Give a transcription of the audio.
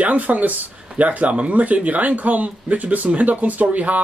Der Anfang ist, ja klar, man möchte irgendwie reinkommen, möchte ein bisschen Hintergrundstory haben.